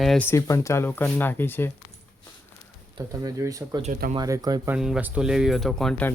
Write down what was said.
એસી પણ ચાલુ કરી નાખી છે. તો તમે જોઈ શકો છો, તમારે કોઈ પણ વસ્તુ લેવી હોય તો કોન્ટેક્ટ.